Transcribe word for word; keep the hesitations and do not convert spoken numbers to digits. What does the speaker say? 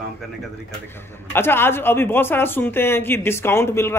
काम करने का तरीका देखा सर मैंने। अच्छा, आज अभी बहुत सारा सुनते हैं कि डिस्काउंट मिल रहा।